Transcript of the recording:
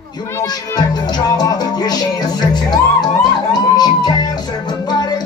You know she like the drama, yeah, she a sexy mama. And when she dance, everybody.